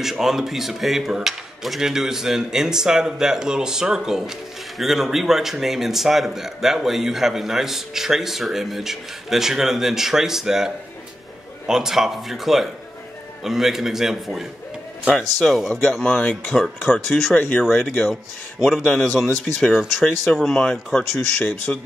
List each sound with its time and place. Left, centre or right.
0.0 s cutlery: centre
4.7 s a man's voice: centre
16.0 s speech: centre
16.5 s a man's voice: centre
17.3 s speech: left
17.7 s a man's voice: centre
21.7 s speech: centre